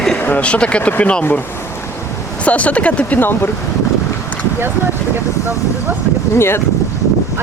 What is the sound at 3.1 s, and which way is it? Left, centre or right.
Speech, left.